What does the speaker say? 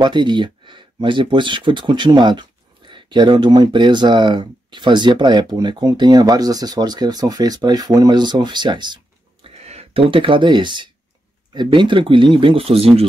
bateria, mas depois acho que foi descontinuado, que era de uma empresa que fazia para Apple, né? Como tem vários acessórios que são feitos para iPhone, mas não são oficiais. Então o teclado é esse. É bem tranquilinho, bem gostosinho de